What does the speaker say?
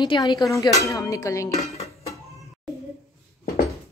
तैयारी करूँगी और फिर हम निकलेंगे।